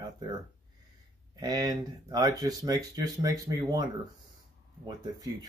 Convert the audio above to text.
Out there. And it just makes me wonder what the future.